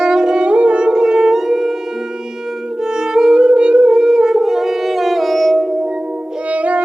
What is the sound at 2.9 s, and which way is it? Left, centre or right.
Music, right.